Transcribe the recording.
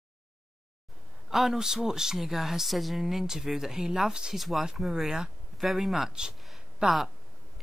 Arnold Schwarzenegger has said in an interview that he loves his wife Maria very much, but